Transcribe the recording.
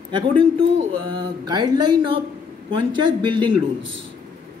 According to guideline of Panchayat building rules.